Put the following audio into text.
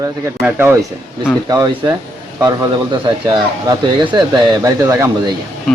Cigarette খাওয়া হয়েছে, biscuit খাওয়া হয়েছে। খাওয়ার পরে বলতেছে আচ্ছা রাত হয়ে গেছে, তাই বাড়িতে যা কাম বোঝাই গিয়া।